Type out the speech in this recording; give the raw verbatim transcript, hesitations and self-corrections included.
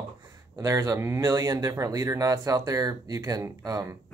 There's a million different leader knots out there. You can um,